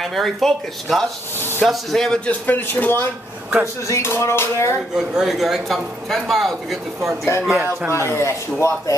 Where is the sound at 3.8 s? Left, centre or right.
Left.